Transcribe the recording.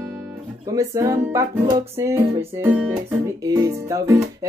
Começamos um papo louco sem perceber sobre esse talvez.